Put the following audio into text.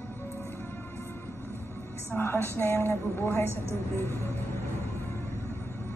Isang crush na yung nabubuhay sa tubig.